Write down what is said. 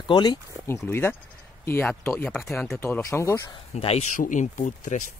Coli incluida, y a prácticamente todos los hongos, de ahí su imputrescencia.